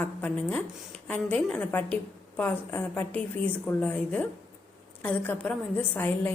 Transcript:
பண்ணுங்கள். And then அந்த பட்டி பீஸுக்குள்ள இது, அதுக்கப்புறம் வந்து சைட்.